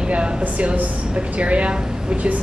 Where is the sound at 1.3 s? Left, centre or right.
Right.